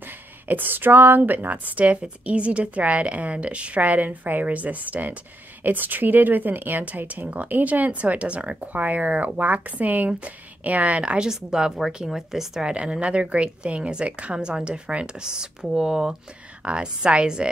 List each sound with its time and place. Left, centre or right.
0.5 s speech: right
11.2 s speech: centre
13.0 s a woman's voice: right